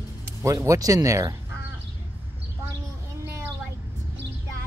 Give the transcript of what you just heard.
What's in there? Bunny in there, like, and